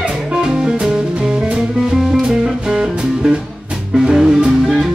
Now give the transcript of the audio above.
(no speech)